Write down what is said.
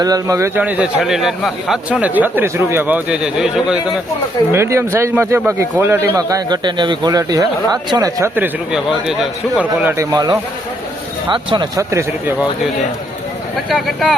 દલાલમાં વેચાણી છે છેલ્લી લાઈનમાં, 736 રૂપિયા ભાવ થયો છે. જોઈ શકો છો તમે, મીડિયમ સાઇઝમાં છે, બાકી ક્વોલિટીમાં કાંઈ ઘટે નહીં એવી ક્વોલિટી છે. 736 રૂપિયા ભાવ થયો છે. સુપર ક્વોલિટી માલ હો. 736 રૂપિયા ભાવ થયો છે.